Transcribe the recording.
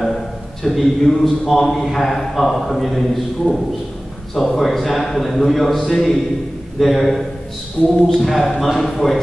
To be used on behalf of community schools. So for example, in New York City, their schools have money for